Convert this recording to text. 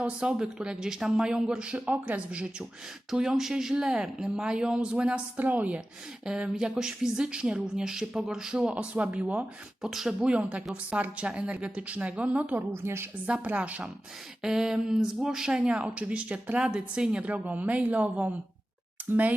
Osoby, które gdzieś tam mają gorszy okres w życiu, czują się źle, mają złe nastroje, jakoś fizycznie również się pogorszyło, osłabiło, potrzebują takiego wsparcia energetycznego, no to również zapraszam. Zgłoszenia oczywiście tradycyjnie drogą mailową.